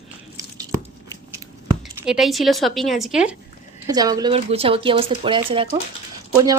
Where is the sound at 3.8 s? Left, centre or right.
Centre.